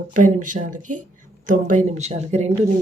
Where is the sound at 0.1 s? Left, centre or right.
Right.